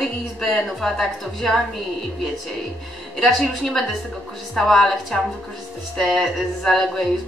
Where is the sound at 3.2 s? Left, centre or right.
Centre.